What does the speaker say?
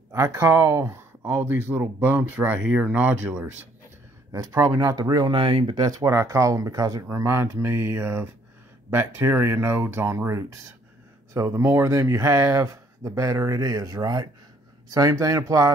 I call all these little bumps right here nodulars. That's probably not the real name, but that's what I call them because it reminds me of bacteria nodes on roots. So the more of them you have, the better it is, right? Same thing applies.